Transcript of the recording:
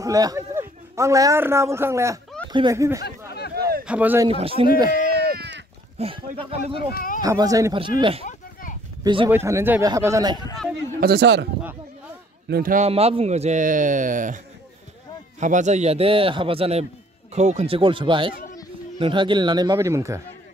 लाया आं लाया आरोना बलखौ आं लाया। फैबाय फैबाय, हाबा जायैनि फारसेथिं फैबाय, हाबा जायैनि फारसे फैबाय। बे जोबाय थानायानो जाहैबाय हाबा जानाय। आচ্ছা सार, नोंथाङा मा बुङो जे हाबा जायैया दे हाबा जानायखौ खनसे गल सोबाय, नोंथाङा गेलेनानै माबायदि मोनखो?